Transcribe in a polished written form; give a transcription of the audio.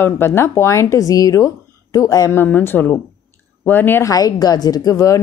பார்த்தீங்கன்னா 0.02 mmன்னு சொல்லுவோம். Vernier height gauge இருக்குது.